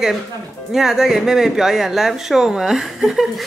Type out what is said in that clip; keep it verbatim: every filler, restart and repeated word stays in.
给你俩在给妹妹表演 live show 吗？